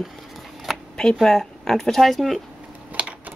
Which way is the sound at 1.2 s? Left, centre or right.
Centre.